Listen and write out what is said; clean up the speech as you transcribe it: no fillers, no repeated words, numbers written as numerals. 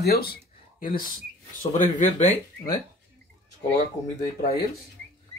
Deus, eles sobreviveram bem, né? Deixa eu colocar comida aí para eles.